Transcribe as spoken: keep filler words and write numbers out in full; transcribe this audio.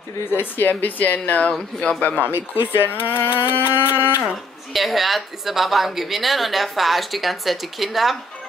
Die Lisa ist hier ein bisschen äh, ja, bei Mami kuscheln. Ihr hört, ist der Papa am Gewinnen und er verarscht die ganze Zeit die Kinder.